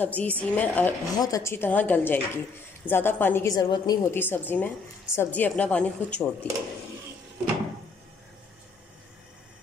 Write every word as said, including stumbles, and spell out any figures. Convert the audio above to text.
सब्ज़ी इसी में बहुत अच्छी तरह गल जाएगी। ज़्यादा पानी की ज़रूरत नहीं होती सब्ज़ी में, सब्ज़ी अपना पानी खुद छोड़ती है।